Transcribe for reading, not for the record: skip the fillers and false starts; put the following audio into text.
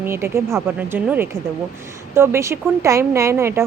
আমি এটাকে ভাপানোর জন্য রেখে দেবো। তো বেশিক্ষণ টাইম নেয় না এটা।